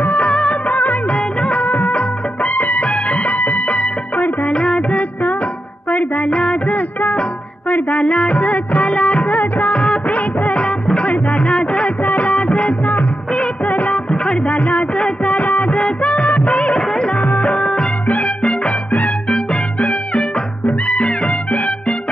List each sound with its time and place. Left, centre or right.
0.0 s music of bollywood: left
0.3 s music of bollywood: left
1.7 s music of bollywood: left
2.0 s music: left
5.9 s music: left
9.4 s music of bollywood: left
12.0 s music: left
13.3 s music of bollywood: left
14.1 s music: left
15.0 s music of bollywood: left
18.0 s music: left